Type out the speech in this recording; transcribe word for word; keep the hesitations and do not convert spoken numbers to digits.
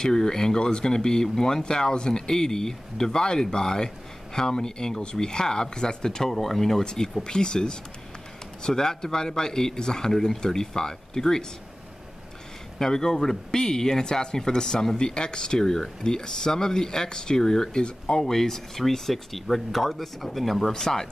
Interior angle is gonna be one thousand eighty divided by how many angles we have, because that's the total and we know it's equal pieces. So that divided by eight is a hundred thirty-five degrees. Now we go over to B, and it's asking for the sum of the exterior. The sum of the exterior is always three sixty, regardless of the number of sides.